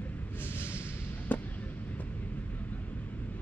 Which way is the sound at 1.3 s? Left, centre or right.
Left.